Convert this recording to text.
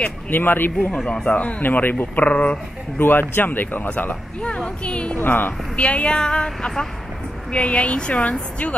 5.000 kalau nggak salah. 5.000 per 2 jam deh kalau nggak salah. Ya, mungkin. Biaya apa? Biaya insurance juga.